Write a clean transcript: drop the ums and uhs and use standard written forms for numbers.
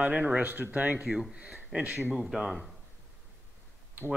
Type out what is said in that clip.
Not interested, thank you. And she moved on.